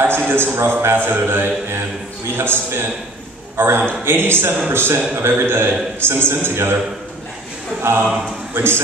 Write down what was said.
I actually did some rough math the other day, and we have spent around 87% of every day since then together, which